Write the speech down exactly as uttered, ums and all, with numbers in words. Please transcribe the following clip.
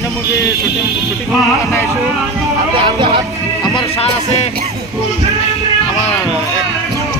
Movie shooting shooting কৰিবৰ কাৰণে আহিছোঁ। আৰু আমাৰ ছাৰ আছে, আমাৰ।